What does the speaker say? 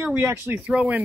Here we actually throw in